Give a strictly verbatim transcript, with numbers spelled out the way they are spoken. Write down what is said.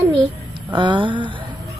Ni. Ah.